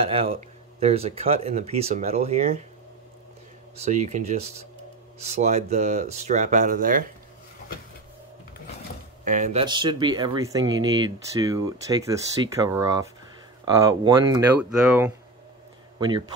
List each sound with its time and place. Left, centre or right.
0.0 s speech: right
3.7 s speech: right
9.2 s speech: right; by 12.2 s centre
13.7 s speech: centre